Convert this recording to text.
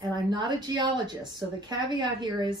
And I'm not a geologist, so the caveat here is